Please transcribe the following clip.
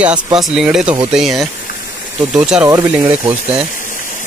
के आसपास लिंगड़े तो होते ही हैं, तो दो चार और भी लिंगड़े खोजते हैं।